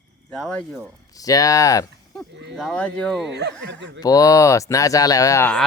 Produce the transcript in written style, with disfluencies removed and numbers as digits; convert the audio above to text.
જવા જો. ચાર. જવા જો. પાંચ. ના ચાલે હવે.